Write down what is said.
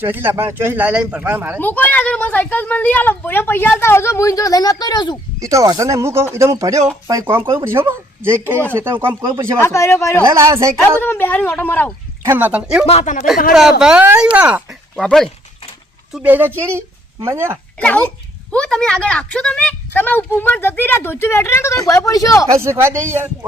ચોથી લાવવાના, ચોથી લાઈ લાઈન ભરવાના મારે. હું કોઈ ના જોડે, મને સાયકલ મને લઈ આલો, બોલે પૈસા આલતા આવજો, હું જોડે લઈને આવતો રહ્યો છું. એ તો વાંધો નહીં, હું કહું એ તો હું ભર્યો, પણ કામ કરવું પડશે હો. જે કઈ ખેતરમાં કામ કરવું પડશે. હા, કર્યો, કર્યો. ભલે લાવે સાયકલ. હા, હું તમને બિહારી ઓટો મરાવું. કેમ માતા એવું? માતાના તમે વાહ ભાઈ વાહ, વાહ ભાઈ, તું બે હજાર ચીડી મને. એટલે હું તમે આગળ રાખશો, તમે ઉંમર જતી રહ્યા, ધોચું બેઠો ને તો તમે ભય પડશો. કઈ શીખવા દે યાર.